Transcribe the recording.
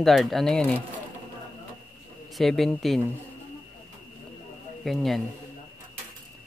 Standard, ano yun eh? 17. Ganyan.